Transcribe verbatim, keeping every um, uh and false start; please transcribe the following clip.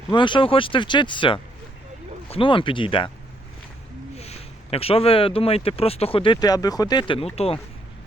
Ну, якщо ви хочете вчитися, КНУ вам підійде. Якщо ви думаєте просто ходити, аби ходити, ну то.